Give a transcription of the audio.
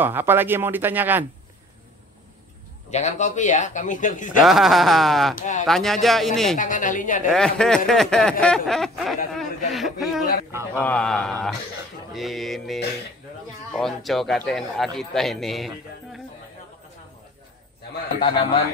Apalagi yang mau ditanyakan? Jangan kopi ya, kami tidak bisa. Tanya aja ini. Tangan ahlinya dari Wah, ini konco KTNA kita ini. Sama tanaman.